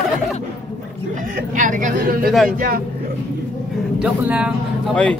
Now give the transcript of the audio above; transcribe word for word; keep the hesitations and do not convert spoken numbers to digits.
Yari ka sa social media. Joke lang. Oy.